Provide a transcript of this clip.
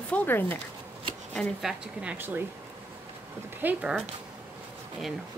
Folder in there. And in fact, you can actually put the paper in.